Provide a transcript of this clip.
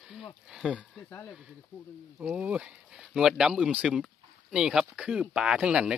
โอ้ย หนวดดำอึมซึม นี่ครับ คือปลาทั้งนั้นนะ